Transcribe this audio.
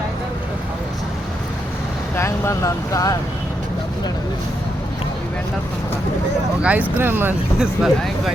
Tank bund అంతా ఈ vendors ఒక ఐస్ క్రీమ్.